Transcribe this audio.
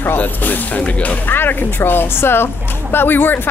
That's when it's time to go. Out of control. So, but we weren't.